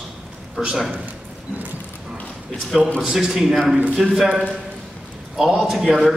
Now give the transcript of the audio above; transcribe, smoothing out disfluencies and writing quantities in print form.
per second. It's built with 16 nanometer FinFET. All together,